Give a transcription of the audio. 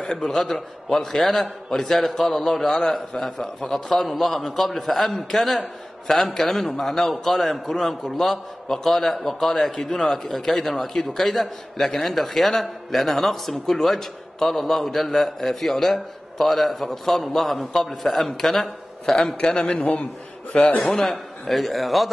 يحب الغدر والخيانة، ولذلك قال الله تعالى فقد خانوا الله من قبل فأمكن منهم، مع أنه قال يمكرون يمكر الله، وقال يكيدون كيدا وأكيد كيدا، لكن عند الخيانة لأنها نقص من كل وجه قال الله جل في علاه قال فقد خانوا الله من قبل فأمكن منهم. فهنا غدر.